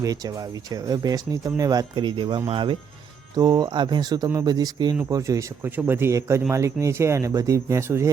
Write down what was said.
વેચવા આવી છે. હવે ભેંસની તમને વાત કરી દેવામાં આવે તો આ ભેંસો તમે બધી સ્ક્રીન ઉપર જોઈ શકો છો, બધી એક જ માલિકની છે અને બધી ભેંસો છે.